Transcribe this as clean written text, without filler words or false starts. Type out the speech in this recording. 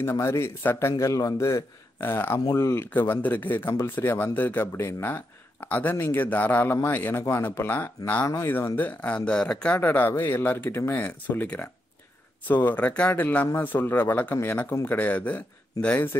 இந்த மாதிரி சட்டங்கள் வந்து அமுலுக்கு வந்திருக்கு, கம்பல்சரியாக வந்திருக்கு அப்படின்னா அதை நீங்கள் தாராளமாக எனக்கும் அனுப்பலாம். நானும் இதை வந்து அந்த ரெக்கார்டடாகவே எல்லார்கிட்டையுமே சொல்லிக்கிறேன். ஸோ ரெக்கார்டு இல்லாமல் சொல்கிற வழக்கம் எனக்கும் கிடையாது. தயவுசெய்து.